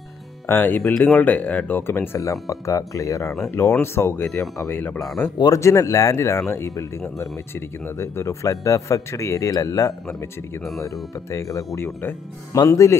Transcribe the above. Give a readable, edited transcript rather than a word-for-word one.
ഈ ബിൽഡിങ്ങുകളുടെ ഡോക്യുമെൻറ്റ്സ് എല്ലാം പക്ക ക്ലിയർ ആണ്. ലോൺ സൗകര്യം അവൈലബിൾ ആണ്. ഒറിജിനൽ ലാൻഡിലാണ് ഈ ബിൽഡിംഗ് നിർമ്മിച്ചിരിക്കുന്നത്. ഇതൊരു ഫ്ലഡ് അഫക്റ്റഡ് ഏരിയയിലല്ല നിർമ്മിച്ചിരിക്കുന്നതെന്നൊരു പ്രത്യേകത കൂടിയുണ്ട്. മന്ത്ലി